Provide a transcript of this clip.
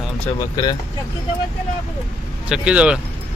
आमच्या बकऱ्या चक्कीजवळ.